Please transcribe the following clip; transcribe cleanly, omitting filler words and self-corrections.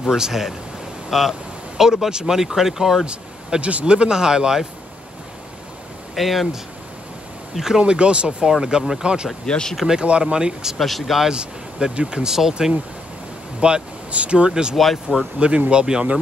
Over his head. Owed a bunch of money, credit cards, just living the high life. And you can only go so far in a government contract. Yes, you can make a lot of money, especially guys that do consulting, but Stuart and his wife were living well beyond their